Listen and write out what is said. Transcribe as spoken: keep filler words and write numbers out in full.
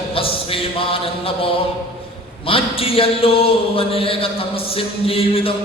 ശ്രീമാൻ എന്ന പോൽ മാറ്റിയല്ലോ അനേക തമസിൻ ജീവിതം.